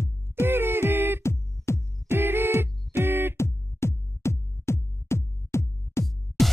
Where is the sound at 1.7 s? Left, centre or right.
Left.